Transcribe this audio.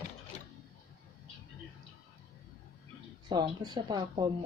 2 พฤษภาคม